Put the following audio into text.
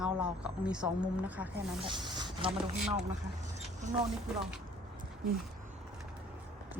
เราก็มีสองมุมนะคะ แค่นั้นแหละเรามาดูข้างนอกนะคะ ข้างนอกนี่คือเรา นี่